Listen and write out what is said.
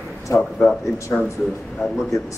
Talk about in terms of, I look at the